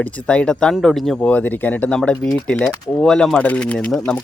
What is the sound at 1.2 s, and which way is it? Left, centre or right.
Speech, centre.